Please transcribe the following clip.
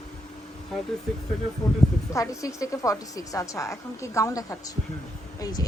36 থেকে 46। 36 থেকে 46। আচ্ছা, এখন কি গাউন দেখাচ্ছি? এই যে।